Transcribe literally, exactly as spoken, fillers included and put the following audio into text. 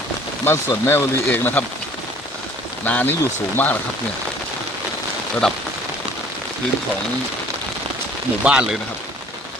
บ้านสวนแม่วลีเองนะครับ นานี้อยู่สูงมากนะครับ เนี่ย ระดับ พื้นของ หมู่บ้านเลยนะครับ